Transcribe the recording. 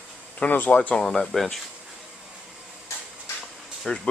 Turn those lights on on that bench. Here's